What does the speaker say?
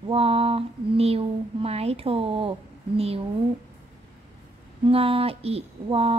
วอ นิว ไม้โท นิ้ว งออิวอ